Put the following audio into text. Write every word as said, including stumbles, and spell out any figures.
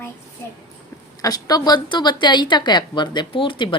Y Z. ಅಷ್ಟೋ ಬಂತು, ಮತ್ತೆ ಐತಕ ಯಾಕೆ ಬರ್ದೆ? ಪೂರ್ತಿ.